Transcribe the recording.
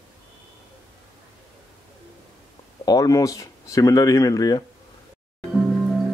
Almost similar ही मिल रही है।